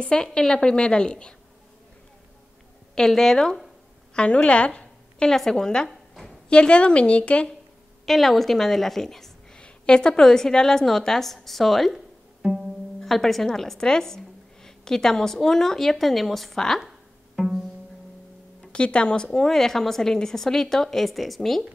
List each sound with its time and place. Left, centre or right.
0.0 s a woman's voice: centre
2.9 s a woman's voice: centre
4.1 s a woman's voice: left
5.3 s a woman's voice: centre
5.9 s a sound: centre
6.5 s a woman's voice: left
8.0 s a woman's voice: centre
9.6 s a woman's voice: centre
12.4 s pizzicato: centre
13.0 s a woman's voice: centre
17.4 s pizzicato: centre
18.7 s a woman's voice: left; by 21.6 s centre